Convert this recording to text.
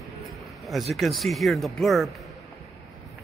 As you can see here in the blurb,